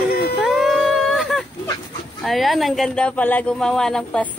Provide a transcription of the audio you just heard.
Ayan, ang ganda pala gumawa ng.